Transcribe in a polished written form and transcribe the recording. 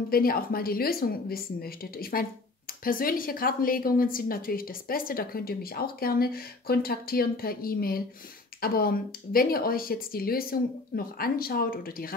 Wenn ihr auch mal die Lösung wissen möchtet. Ich meine, persönliche Kartenlegungen sind natürlich das Beste, da könnt ihr mich auch gerne kontaktieren per E-Mail. Aber wenn ihr euch jetzt die Lösung noch anschaut oder die